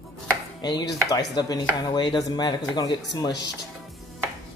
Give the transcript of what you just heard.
And you just dice it up any kind of way. It doesn't matter because they're gonna get smushed.